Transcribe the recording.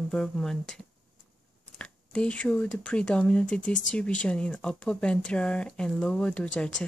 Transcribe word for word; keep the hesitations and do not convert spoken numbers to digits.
Involvement. They showed predominant distribution in upper ventral and lower dorsal chest.